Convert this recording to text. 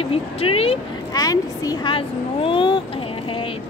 Victory and she has no head.